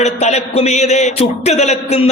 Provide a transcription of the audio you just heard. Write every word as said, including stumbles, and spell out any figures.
തലക്കുമീതെ ചുട്ടു തിളക്കുന്ന.